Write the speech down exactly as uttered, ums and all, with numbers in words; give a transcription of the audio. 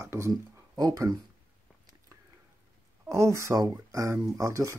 Doesn't open. Also, um, I'll just